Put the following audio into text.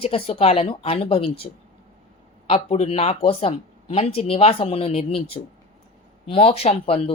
సుఖాలను అనుభవించు. అప్పుడు నా కోసం మంచి నివాసమును నిర్మించు, మోక్షం పొందు.